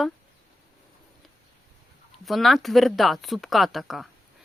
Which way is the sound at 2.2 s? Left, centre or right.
Centre.